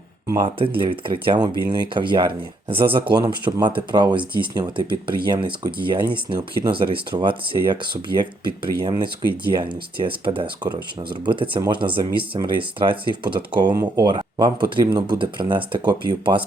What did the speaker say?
Мати для відкриття мобільної кав'ярні? За законом, щоб мати право здійснювати підприємницьку діяльність, необхідно зареєструватися як суб'єкт підприємницької діяльності, СПД скорочено. Зробити це можна за місцем реєстрації в податковому органі. Вам потрібно буде принести копію паспорта.